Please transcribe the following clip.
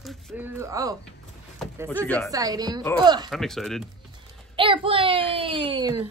Ooh, oh, this is exciting. What you got? Oh, I'm excited. Ugh. Airplane!